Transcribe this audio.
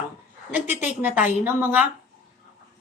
Nagtitake na tayo ng mga